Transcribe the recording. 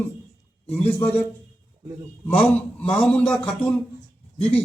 English Bazar, Mahamunda Khatun Bibi.